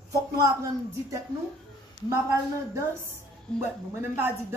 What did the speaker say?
Fòk nou aprann di tèt nou, m pa pral nan dans, mwen menm m pa di.